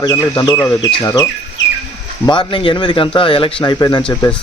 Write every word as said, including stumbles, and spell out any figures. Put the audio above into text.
ఆరు గంటలకు దండోరా వేపించినారు. మార్నింగ్ ఎనిమిదికంతా ఎలక్షన్ అయిపోయిందని చెప్పేసి.